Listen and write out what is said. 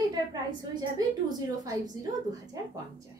এটার প্রাইস হয়ে যাবে 2050, 2050।